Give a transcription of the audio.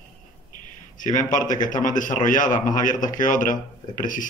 Si ven partes que están más desarrolladas, más abiertas que otras, es precisamente.